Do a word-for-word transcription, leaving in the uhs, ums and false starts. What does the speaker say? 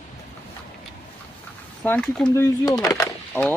Sanki kumda yüzüyorlar.